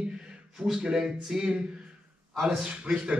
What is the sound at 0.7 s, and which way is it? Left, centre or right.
A man's voice, centre.